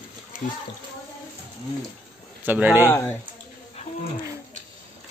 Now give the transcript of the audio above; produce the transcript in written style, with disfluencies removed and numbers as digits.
सब रेडी।